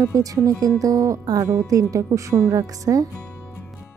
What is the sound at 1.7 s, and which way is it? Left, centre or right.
A woman's voice, right.